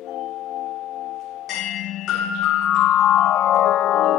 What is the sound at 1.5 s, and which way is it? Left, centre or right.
Music, centre.